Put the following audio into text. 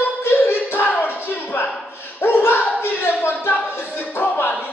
Ubwira itorero ry'Imbara, ubabwire ngo ndabizi ko barira.